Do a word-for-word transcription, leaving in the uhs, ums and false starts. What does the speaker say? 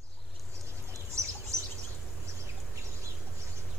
(no speech)